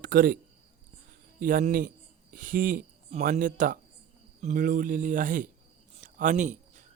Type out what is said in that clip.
तटकरे यांनी ही मान्यता मिळवलेली आहे आणि.